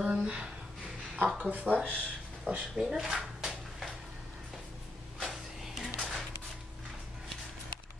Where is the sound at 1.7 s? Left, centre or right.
Centre.